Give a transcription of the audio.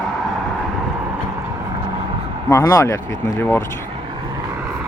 Магнолія квітне ліворуч.